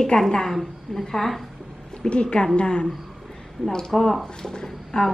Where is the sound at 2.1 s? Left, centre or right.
Left.